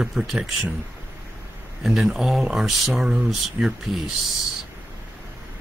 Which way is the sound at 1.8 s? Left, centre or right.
Centre.